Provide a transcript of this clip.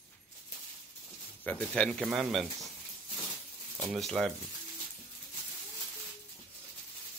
Is that the Ten Commandments on the slab?